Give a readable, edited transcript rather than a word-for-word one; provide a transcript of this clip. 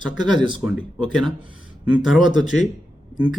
చక్కగా చేసుకోండి, ఓకేనా? తర్వాత వచ్చి ఇంట్లో.